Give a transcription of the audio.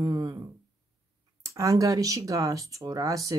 ანგარიში გაასწორა, ასე.